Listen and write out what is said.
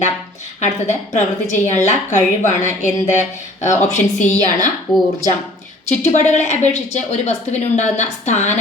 അടുത്തത് പ്രവൃത്തി ചെയ്യാനുള്ള കഴിവാണ് എന്ത്? ഓപ്ഷൻ സി ആണ് ഊർജം. ചുറ്റുപാടുകളെ അപേക്ഷിച്ച് ഒരു വസ്തുവിനുണ്ടാകുന്ന സ്ഥാന